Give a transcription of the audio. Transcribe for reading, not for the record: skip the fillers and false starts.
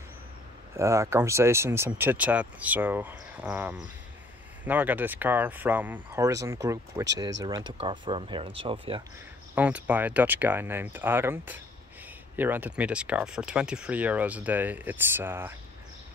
Conversation, some chit chat. So now I got this car from Horizon Group, which is a rental car firm here in Sofia, owned by a Dutch guy named Arend. He rented me this car for 23 euros a day. It's